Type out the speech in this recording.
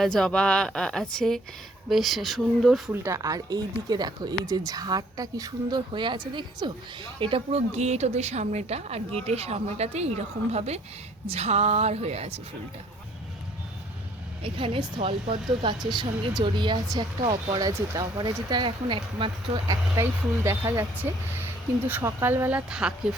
জবা আছে, বেশ সুন্দর ফুলটা। আর এই দিকে দেখো, এই যে ঝাড়টা কি সুন্দর হয়ে আছে দেখেছো? এটা পুরো গেট ওদের সামনেটা, আর গেটের সামনেটাতে এইরকমভাবে ঝাড় হয়ে আছে ফুলটা। এখানে স্থলপদ্ম গাছের সঙ্গে জড়িয়ে আছে একটা অপরাজিতা। অপরাজিতার এখন একমাত্র একটাই ফুল দেখা যাচ্ছে, কিন্তু সকালবেলা থাকে।